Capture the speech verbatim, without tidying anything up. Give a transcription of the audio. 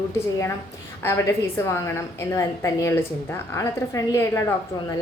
Duty ചെയ്യണം, അവരുടെ fees വാങ്ങണം എന്ന് തന്നെയുള്ള ചിന്ത. ആളത്ര ഫ്രണ്ട്ലി ആയിട്ടുള്ള ഡോക്ടറൊന്നുമല്ല.